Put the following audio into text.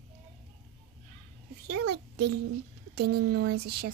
If you hear like dinging noise, it's just